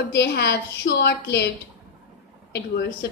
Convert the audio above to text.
They have short-lived adverse.